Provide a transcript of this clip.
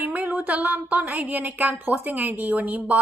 ไม่รู้จะเริ่มต้นไอเดียในการโพสต์ยังไงดีวันนี้บอ